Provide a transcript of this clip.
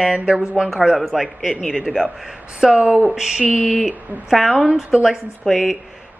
And there was one car that was like, it needed to go. So she found the license plate.